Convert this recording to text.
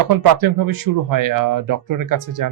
যখন প্রাথমিকভাবে শুরু হয়, ডক্টরের কাছে যান।